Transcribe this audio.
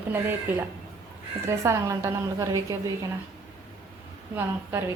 പിന്നെ വേപ്പില. ഇത്രയും സാധനങ്ങളുണ്ടാണ് നമ്മൾ കറി വയ്ക്കാൻ ഉപയോഗിക്കണേ. നമുക്ക് കറി.